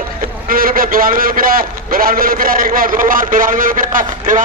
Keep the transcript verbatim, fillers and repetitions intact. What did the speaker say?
रुपया, बिरानवे रुपया, बिरानवे रुपया, एक बार, दो बार, बिरानवे रुपया।